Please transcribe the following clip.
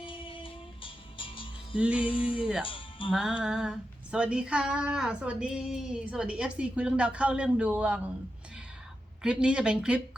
เลือกมา สวัสดีค่ะ สวัสดี สวัสดี FC คุยเรื่องดาวเข้าเรื่องดวง คลิปนี้จะเป็นคลิป